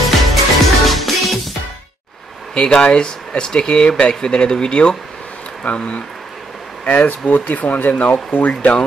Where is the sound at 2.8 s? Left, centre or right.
Left.